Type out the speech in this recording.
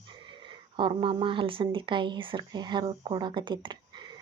ಅವ್ರ ಮಾಮ ಹಲಸಂದಿಕಾಯಿ ಹೆಸ್ರುಕಾಯಿ ಹರಿದು ಕೊಡಾಕತ್ತಿದ್ರು.